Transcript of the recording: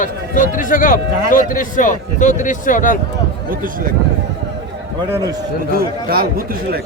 3400 কম, 3400, 3400 ডান। 32 লাখ। ডাল 32 লাখ।